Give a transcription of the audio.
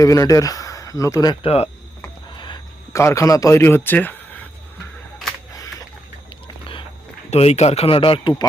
ক্যাবিনেটের নতুন একটা কারখানা তৈরি হচ্ছে। তো এই কারখানাটা একটু।